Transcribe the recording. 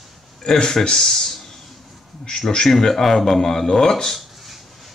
0, 34 מעלות.